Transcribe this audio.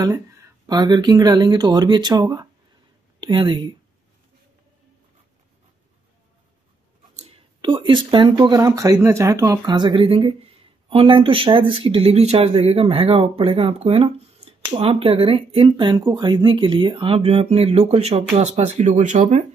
डालें, Parker king डालेंगे तो और भी अच्छा होगा। तो यहाँ देखिए, तो इस पेन को अगर आप खरीदना चाहें तो आप कहाँ से खरीदेंगे? ऑनलाइन तो शायद इसकी डिलीवरी चार्ज लगेगा, महंगा पड़ेगा आपको, है ना। तो आप क्या करें, इन पेन को खरीदने के लिए आप जो है अपने लोकल शॉप, जो आसपास की लोकल शॉप है।